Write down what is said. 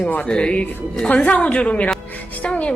것 같아요. 네. 이 예. 권상우 주름이랑 시장님.